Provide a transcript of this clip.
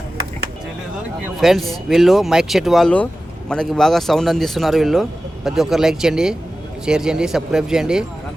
Friends, వీళ్ళు mic set వాళ్ళు మనకి బాగా సౌండ్ అందిస్తున్నారు వీళ్ళు. ప్రతి ఒక్కరు లైక్ చేయండి, షేర్ చేయండి, సబ్స్క్రైబ్ చేయండి.